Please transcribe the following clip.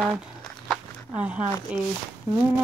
I have a Luna.